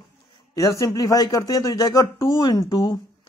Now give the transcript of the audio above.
इधर सिंप्लीफाई करते हैं तो ये जाएगा 2 इंटू।